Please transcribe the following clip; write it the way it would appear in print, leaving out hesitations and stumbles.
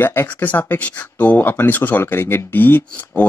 X के सापेक्ष, तो अपन इसको सॉल्व करेंगे डी और।